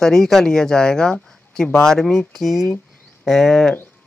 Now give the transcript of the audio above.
तरीका लिया जाएगा कि 12वीं की।